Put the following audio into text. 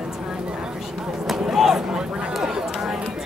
Time after she plays the game. I'm like, we're not gonna have time.